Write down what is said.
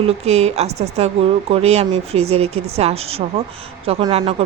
গুলোকে আস্তে আস্তে করেই আমি ফ্রিজে রেখে দিচ্ছি আঁশ সহ। যখন রান্না করব।